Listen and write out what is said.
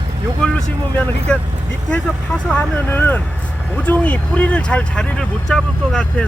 요걸로 심으면, 그러니까 밑에서 파서 하면은 모종이 뿌리를 잘 자리를 못 잡을 것 같아서.